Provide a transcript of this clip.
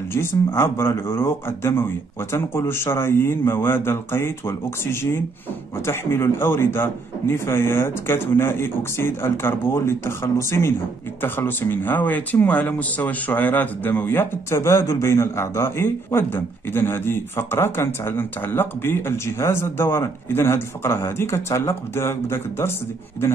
الجسم عبر العروق الدموية، وتنقل الشرايين مواد ألقيت والأكسجين، وتحمل الأوردة نفايات كثنائي أكسيد الكربون للتخلص منها. ويتم على مستوى الشعيرات الدموية التبادل بين الأعضاء والدم. إذن هذه فقرة كانت تتعلق بالجهاز الدوراني. إذن هذه الفقرة هذه كتتعلق بداك الدرس. إذن.